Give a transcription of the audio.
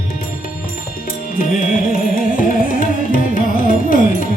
Jai Jai Ram.